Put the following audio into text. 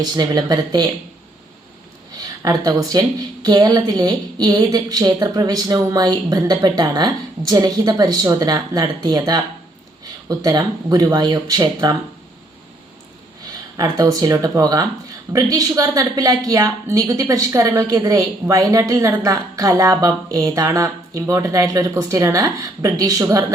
വിളംബരത്തെ. അടുത്ത ക്വസ്റ്റ്യൻ, കേരളത്തിലെ ഏത് ക്ഷേത്രപ്രവേശനവുമായി ബന്ധപ്പെട്ടാണ് ജനഹിത പരിശോധന നടത്തിയത്? ഉത്തരം ഗുരുവായൂർ ക്ഷേത്രം. അടുത്ത ക്വസ്റ്റ്യനിലോട്ട് പോകാം. ബ്രിട്ടീഷുകാർ നടപ്പിലാക്കിയ നികുതി പരിഷ്കാരങ്ങൾക്കെതിരെ വയനാട്ടിൽ നടന്ന കലാപം ഏതാണ്? ഇമ്പോർട്ടന്റ് ആയിട്ടുള്ള ഒരു ക്വസ്റ്റ്യൻ ആണ്. ബ്രിട്ടീഷുകാർ